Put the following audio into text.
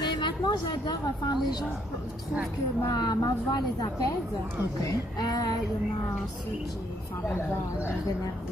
Mais maintenant, j'adore, enfin, les gens trouvent que ma voix les apaise. Il y en a ceux qui, enfin, ma voix les énerve.